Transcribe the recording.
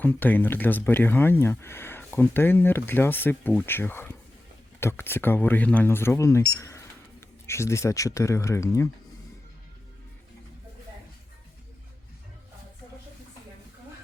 Контейнер для зберігання, контейнер для сипучих. Так, цікаво, оригінально зроблений. 64 гривні.